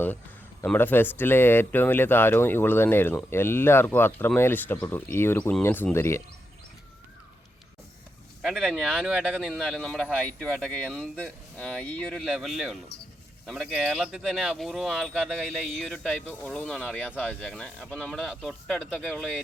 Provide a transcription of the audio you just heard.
നമ്മുടെ ഫെസ്റ്റിലെ ഏറ്റവും വലിയ താരവും ഇവൾ തന്നെയായിരുന്നു. എല്ലാവർക്കും അത്രമേൽ ഇഷ്ടപ്പെട്ടു ഈ ഒരു കുഞ്ഞൻ സുന്ദരിയെ. കണ്ടില്ല, ഞാനുമായിട്ടൊക്കെ നിന്നാലും നമ്മുടെ ഹൈറ്റുമായിട്ടൊക്കെ എന്ത് ഈ ഒരു ലെവലിലേ ഉള്ളൂ. നമ്മുടെ കേരളത്തിൽ തന്നെ അപൂർവം ആൾക്കാരുടെ കയ്യിലെ ഈ ഒരു ടൈപ്പ് ഉള്ളൂ എന്നാണ് അറിയാൻ സാധിച്ചേക്കണേ. അപ്പം നമ്മുടെ തൊട്ടടുത്തൊക്കെ ഉള്ള.